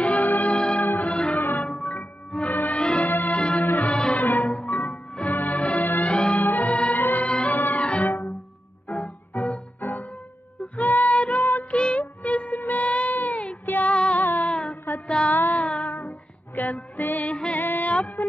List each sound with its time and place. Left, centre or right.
0.0 s music: left
0.8 s music: left
6.0 s music: left
6.4 s music: left
7.2 s music: left
7.5 s music: left
11.7 s music: left
12.0 s music: left
13.9 s music: left
14.2 s a sound: left
14.5 s mantra: left
15.3 s music: left